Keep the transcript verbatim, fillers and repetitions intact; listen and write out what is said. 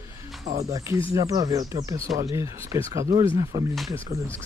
Ó, daqui dá pra ver, tem o pessoal ali, os pescadores, né? Família de pescadores que